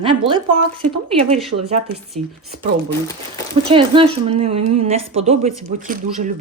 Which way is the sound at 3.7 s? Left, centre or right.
Centre.